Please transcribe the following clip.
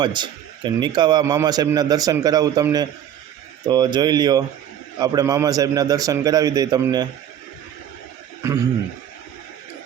જ કે નિકાવા મામા સાહેબના દર્શન કરાવું તમને. તો જોઈ લ્યો, આપણે મામા સાહેબના દર્શન કરાવી દઈ તમને.